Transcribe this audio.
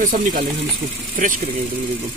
सब निकालेंगे हम इसको, फ्रेश करेंगे एकदम एकदम।